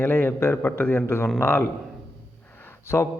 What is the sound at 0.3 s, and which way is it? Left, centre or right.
Speech, left.